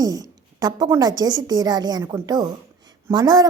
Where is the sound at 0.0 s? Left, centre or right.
Centre.